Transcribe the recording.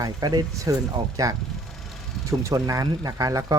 ก็ได้เชิญออกจาก ชุมชนนั้นนะคะ แล้วก็